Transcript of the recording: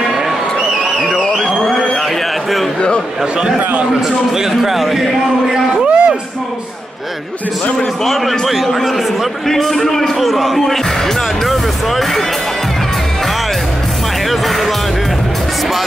You know all these barbers? Yeah, I do. You do? I saw the crowd. Look at the crowd right here. Woo! Damn, you a celebrity barber? Wait, I got a celebrity barber? Hold up. You're not nervous, are you? All right, my hair's on the line here. Spot.